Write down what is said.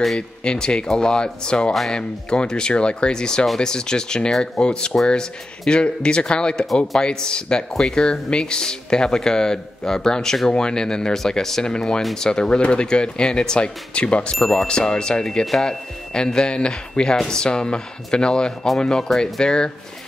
Intake a lot, so I am going through cereal like crazy. So this is just generic oat squares. These are kind of like the oat bites that Quaker makes. They have like a brown sugar one, and then there's like a cinnamon one. So they're really, really good, and it's like $2 per box. So I decided to get that. And then we have some vanilla almond milk right there.